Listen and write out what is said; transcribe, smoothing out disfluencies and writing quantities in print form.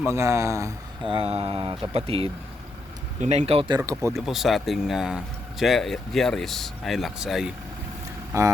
Mga kapatid, yung na-encounter ko po dito sa ating GRS Hilux ay